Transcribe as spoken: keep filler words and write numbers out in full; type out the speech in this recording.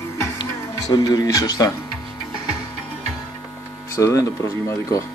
Αυτό λειτουργεί σωστά. Αυτό δεν είναι το προβληματικό.